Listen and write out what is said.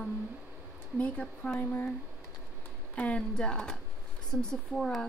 makeup primer, and some Sephora.